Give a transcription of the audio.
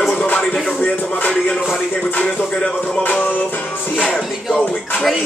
There was nobody that compared to my baby, and nobody came between us or could ever come above. She had me going crazy.